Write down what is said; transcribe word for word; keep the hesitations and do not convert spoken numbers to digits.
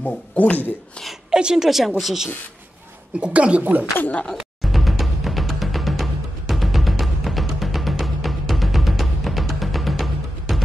Muggulire. Ekintu ekyangu kiki? Nkugambye ggula.